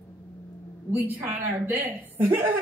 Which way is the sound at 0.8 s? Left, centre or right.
Right.